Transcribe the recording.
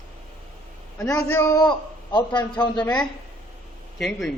안녕하세요. 아웃타임 창원점의 갱구입니다.